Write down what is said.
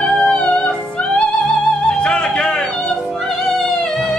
C'est ça la guerre.